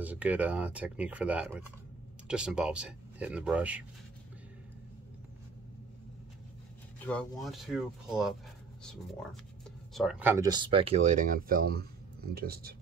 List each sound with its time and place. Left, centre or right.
0.0 s speech: centre
7.1 s speech: centre
9.9 s speech: centre; by 12.7 s right